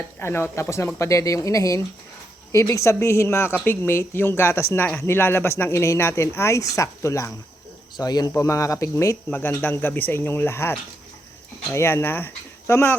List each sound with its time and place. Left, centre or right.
0.2 s speech: left
7.9 s speech: left
8.4 s speech: left
9.3 s speech: left